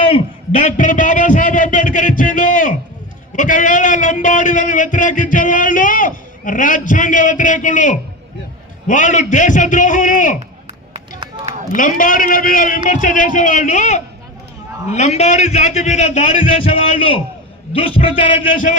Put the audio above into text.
Doctor Babasaheb Ambedkar ఇచ్చిండు. ఒకవేళ లంబాడీలను వ్యతిరేకించే వాళ్ళు రాజ్యాంగ వ్యతిరేకులు, వాళ్ళు దేశద్రోహులు. లంబాడీల మీద విమర్శ చేసేవాళ్ళు, లంబాడి జాతి మీద దాడి చేసేవాళ్ళు, దుష్ప్రచారం చేసేవాళ్ళు.